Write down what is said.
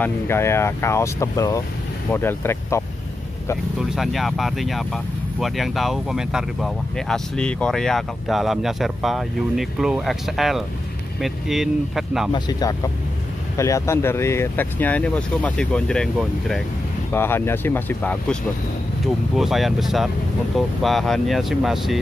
Kayak kaos tebel model track top. Tulisannya apa, artinya apa? Buat yang tahu komentar di bawah. Ini asli Korea, dalamnya Sherpa Uniqlo XL made in Vietnam, masih cakep. Kelihatan dari teksnya ini bosku masih gonjreng-gonjreng. Bahannya sih masih bagus bos. Jumbo lumayan besar. Untuk bahannya sih masih